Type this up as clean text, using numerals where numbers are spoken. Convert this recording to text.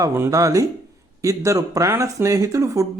ఉండాలి. ఇద్దరు ప్రాణ స్నేహితులు.